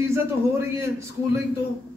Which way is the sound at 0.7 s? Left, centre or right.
Centre.